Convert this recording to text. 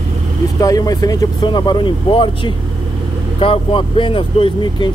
Está aí uma excelente opção na Baroni Import. Carro com apenas 2.500